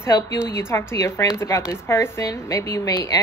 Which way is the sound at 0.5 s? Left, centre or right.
Centre.